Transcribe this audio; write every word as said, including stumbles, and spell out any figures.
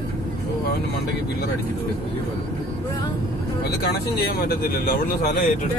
ഓ, അവന് മണ്ടയ്ക്ക് പില്ലർ അടിച്ചിട്ട് അത് കണക്ഷൻ ചെയ്യാൻ പറ്റത്തില്ലല്ലോ, അവിടുന്ന് സ്ഥലം ഏറ്റെടുത്തു.